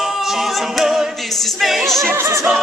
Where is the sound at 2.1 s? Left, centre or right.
Right.